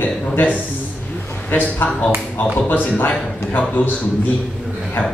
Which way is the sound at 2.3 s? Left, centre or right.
Left.